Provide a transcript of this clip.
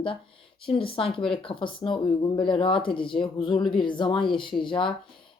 Şimdi sanki böyle kafasına uygun, böyle rahat edeceği, huzurlu bir zaman yaşayacağı.